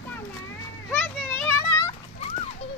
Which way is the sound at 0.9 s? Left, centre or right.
Centre.